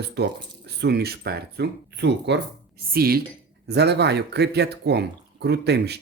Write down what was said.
Листок суміш перцю, цукор, сіль. Заливаю кип'ятком крутим.